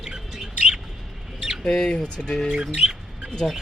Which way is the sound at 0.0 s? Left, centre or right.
Centre.